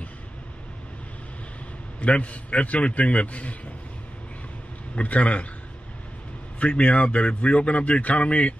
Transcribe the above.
That's the only thing that would kind of freak me out, that if we open up the economy,